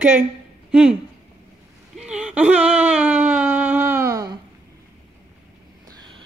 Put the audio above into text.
Okay.